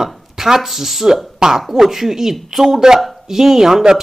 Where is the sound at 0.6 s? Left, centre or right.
Centre.